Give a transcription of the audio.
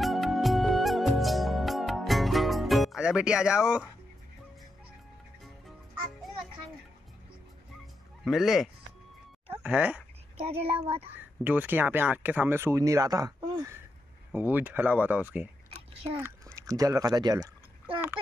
आजा बेटी आ जाओ। मिल ले है क्या जला हुआ था? जो उसके यहाँ पे आँख के सामने सूझ नहीं रहा था, वो जला हुआ था उसके। अच्छा। जल रखा था, जल।